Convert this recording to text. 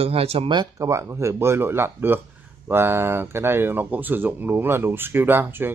200 m các bạn có thể bơi lội lặn được. Và cái này nó cũng sử dụng núm là núm screw down cho nên.